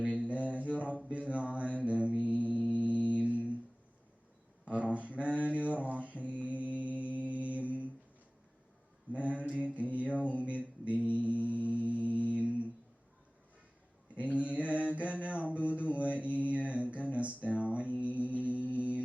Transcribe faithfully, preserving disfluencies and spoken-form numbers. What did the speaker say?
لله رب العالمين. الرحمن الرحيم. مالك يوم الدين. إياك نعبد وإياك نستعين.